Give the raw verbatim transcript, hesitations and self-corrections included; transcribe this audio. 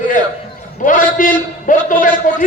পরের দিন বৌদ্ধদের কঠিন।